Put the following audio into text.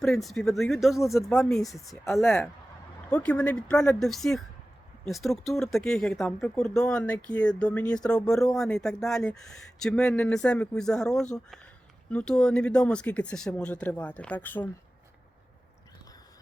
Принципі, видають дозвіл за 2 місяці, але поки вони відправлять до всіх структур, таких як там прикордонники, до міністра оборони і так далі, чи ми не несемо якусь загрозу, ну то невідомо, скільки це ще може тривати. Так що.